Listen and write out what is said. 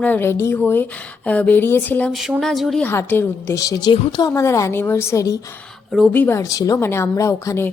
আমরা রেডি হয়ে বেরিয়েছিলাম সোনাঝুরি হাটের উদ্দেশ্যে। যেহেতু আমাদের অ্যানিভার্সারি রবিবার ছিল, মানে আমরা ওখানে।